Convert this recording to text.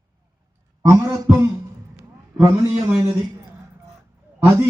అమరత్వం రమణీయమైనది. అది.